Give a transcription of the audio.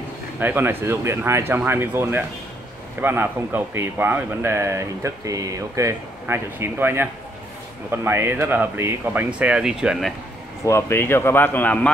Đấy, con này sử dụng điện 220V đấy ạ. Các bạn nào không cầu kỳ quá về vấn đề hình thức thì ok, 2,9 triệu các bác nhé. Một con máy rất là hợp lý, có bánh xe di chuyển này, phù hợp lý cho các bác làm mát.